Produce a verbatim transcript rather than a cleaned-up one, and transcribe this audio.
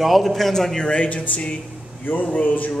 All depends on your agency, your rules, your